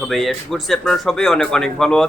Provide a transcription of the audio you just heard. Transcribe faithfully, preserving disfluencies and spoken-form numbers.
সবাই? আশা করছি আপনারা সবাই অনেক অনেক ভালো।